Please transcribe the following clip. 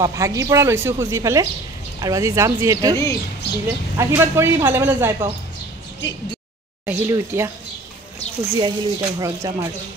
ভাগিৰ পৰা লৈছোঁ খুজি পেলাই আৰু আজি যাম যিহেতু দিলে আশীৰ্বাদ কৰি ভালে ভালে যাই পাওঁ। আহিলোঁ এতিয়া খুজি আহিলোঁ, এতিয়া ঘৰত যাম আৰু।